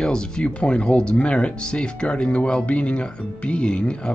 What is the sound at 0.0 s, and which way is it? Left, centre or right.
Speech, centre.